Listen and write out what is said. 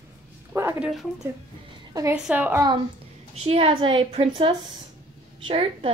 Well, I could do it for too. Okay, so she has a princess shirt.